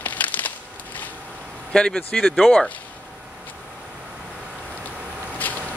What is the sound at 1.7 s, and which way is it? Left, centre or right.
Speech, centre.